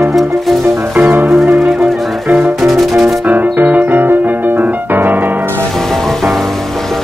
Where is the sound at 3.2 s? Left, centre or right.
Right.